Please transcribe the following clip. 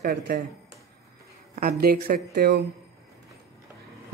करते हैं। आप देख सकते हो।